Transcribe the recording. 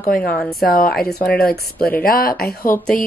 Going on. So I just wanted to like split it up. I hope that you